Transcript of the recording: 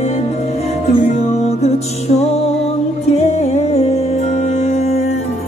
都有个终点。